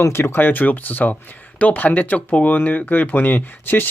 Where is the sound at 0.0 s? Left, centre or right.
Left.